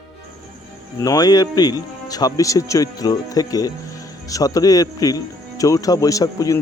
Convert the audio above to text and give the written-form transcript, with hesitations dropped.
9 April 26শে চৈত্র থেকে 17 April চৌঠা বৈশাখ পর্যন্ত।